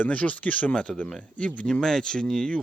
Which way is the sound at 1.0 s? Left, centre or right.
Centre.